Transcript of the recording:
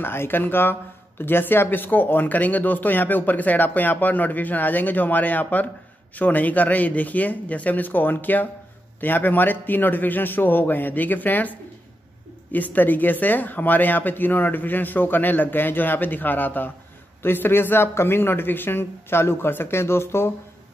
Icon का। तो जैसे आप इसको ऑन करेंगे दोस्तों, यहाँ पे ऊपर की साइड आपको यहाँ पर नोटिफिकेशन आ जाएंगे जो हमारे यहाँ पर शो नहीं कर रहे। ये देखिए, जैसे हमने इसको ऑन किया तो यहाँ पे हमारे 3 नोटिफिकेशन शो हो गए हैं। देखिए फ्रेंड्स, इस तरीके से हमारे यहाँ पे तीनों नोटिफिकेशन शो करने लग गए हैं जो यहाँ पे दिखा रहा था। तो इस तरीके से आप कमिंग नोटिफिकेशन चालू कर सकते हैं दोस्तों।